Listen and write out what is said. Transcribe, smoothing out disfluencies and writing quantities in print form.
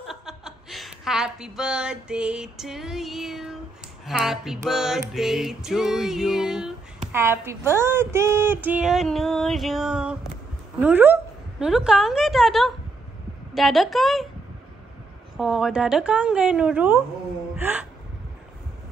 Happy birthday to you. Happy birthday to you. Happy birthday, dear Nuru. Nuru? Nuru कहाँ गए दादा? दादा कहाँ है? ओ दादा कहाँ गए नूरू?